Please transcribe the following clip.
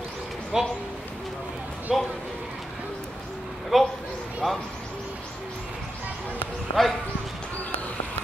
Go. Go. Go. Right.